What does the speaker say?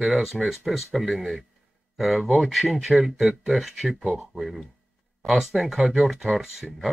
Պատերազմը էսպես կլինի, ոչինչ էլ այդտեղ չի փոխվելու։ Անցնենք հաջորդ հարցին։